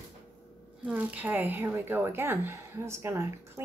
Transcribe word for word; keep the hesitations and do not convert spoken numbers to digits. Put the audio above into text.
Okay, here we go again. I'm just gonna clean.